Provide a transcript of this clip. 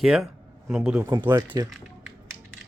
Воно буде в комплекті.